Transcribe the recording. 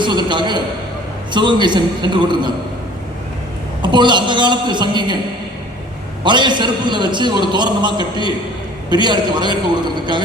பேசுவதற்காக சிவகங்கை சென்று கொண்டிருந்தார். அப்பொழுது அந்த காலத்து சங்கிங்க பழைய செருப்புகளை வச்சு ஒரு தோரணமாக கட்டி பெரியாருக்கு வரவேற்பு கொடுக்கறதுக்காக.